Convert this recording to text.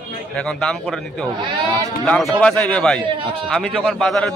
এখন দাম করে নিতে হবে। দাম সবাই চাইবে ভাই। আমি যখন বাজারে।